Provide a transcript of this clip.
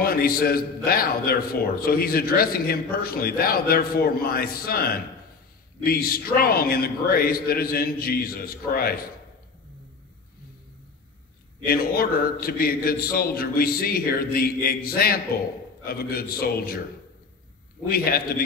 He says, "Thou therefore." So he's addressing him personally. "Thou therefore, my son, be strong in the grace that is in Jesus Christ." In order to be a good soldier, we see here the example of a good soldier. We have to be